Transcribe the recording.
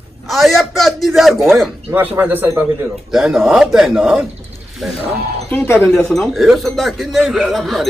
Aí é pé de vergonha. Não acha mais dessa aí pra vender, não? Tem não, tem não. Tem não. Tu não quer vender essa, não? Eu sou daqui nem velho, Maria.